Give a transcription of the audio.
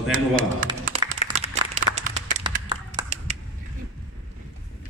Денова.